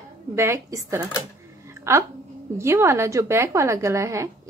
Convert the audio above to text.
Back इस तरह। अब ये वाला जो बैक वाला गला है।